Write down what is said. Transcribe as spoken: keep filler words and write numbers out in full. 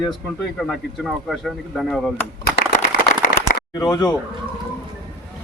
చేసుకుంటూ ఇక్కడ నాకు ఇచ్చిన అవకాశానికి ధన్యవాదాలు తెలుపుతున్నాను. ఈరోజు.